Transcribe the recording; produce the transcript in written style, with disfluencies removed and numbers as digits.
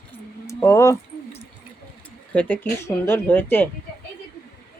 ও, খেতে কি সুন্দর হয়েছে।